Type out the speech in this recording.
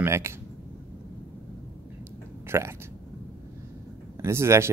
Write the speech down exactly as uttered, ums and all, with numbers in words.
Tract. And this is actually